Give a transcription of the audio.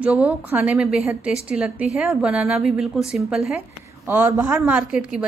जो वो खाने में बेहद टेस्टी लगती है और बनाना भी बिल्कुल सिंपल है। और बाहर मार्केट की।